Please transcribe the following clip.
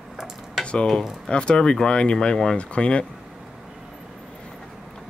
So after every grind, you might want to clean it.